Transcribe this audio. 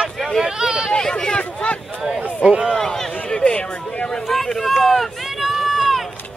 Oh. Leave it, Cameron. Cameron, leave it. It was ours.